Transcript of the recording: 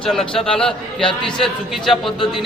लक्षात आलं की अतिशय चुकीच्या पद्धतीने.